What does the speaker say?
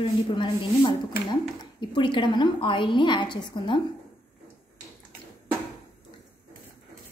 చూడండి, ఇప్పుడు మనం దీన్ని మలుపుకుందాం. ఇప్పుడు ఇక్కడ మనం ఆయిల్ని యాడ్ చేసుకుందాం.